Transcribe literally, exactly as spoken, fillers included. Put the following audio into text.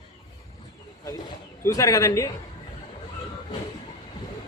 అది చూశారు కదండి.